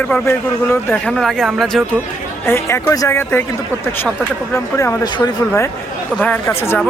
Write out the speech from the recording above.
পর্বে এই গরুগুলো দেখানোর আগে আমরা যেহেতু এই একই জায়গাতে কিন্তু প্রত্যেক সপ্তাহে প্রোগ্রাম করি আমাদের শরীফুল ভাই, তো ভাইয়ের কাছে যাব।